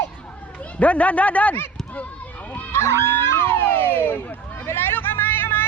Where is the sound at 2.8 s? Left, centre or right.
Left.